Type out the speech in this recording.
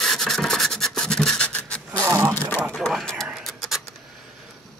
Oh, come on, go in there.